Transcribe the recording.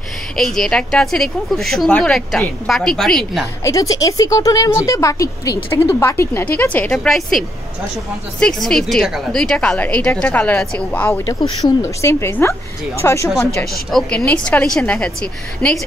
এই যে এটা একটা আছে দেখুন, খুব সুন্দর একটা বাটিক প্রিন্ট। এটা হচ্ছে এসি কটনের মধ্যে বাটিক প্রিন্ট, এটা কিন্তু বাটিক না, ঠিক আছে? এটা প্রাইস সেম 650, দুইটা কালার। এইটা একটা কালার আছে, ওয়াও এটা খুব সুন্দর, সেম প্রাইস না? 650। ওকে, নেক্সট কালেকশন দেখাচ্ছি। নেক্সট।